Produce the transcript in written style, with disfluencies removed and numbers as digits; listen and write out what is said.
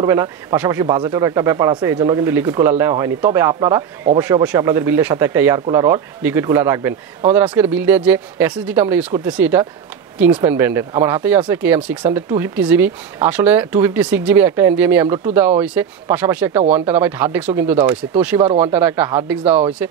করবে না, পাশাপাশি বাজেটেরও একটা ব্যাপার আছে, এই জন্য কিন্তু লিকুইড কুলার নেওয়া হয়নি। তবে আপনারা অবশ্যই অবশ্যই আপনাদের বিল্ডের সাথে একটা air cooler or liquid cooler রাখবেন। আমাদের আজকের বিল্ডের যে এসএসডিটা আমরা ইউজ করতেছি এটা কিংসম্যান ব্র্যান্ডের, আমার হাতেই আছে KM 600 250 GB। আসলে 256 GB একটা NVMe M.2 দেওয়া হয়েছে, পাশাপাশি একটা 1 টেরাবাইট হার্ড ডিস্কও কিন্তু দেওয়া হয়েছে। তোশিবার 1 টেরা একটা হার্ড ডিস্ক দেওয়া হয়েছে।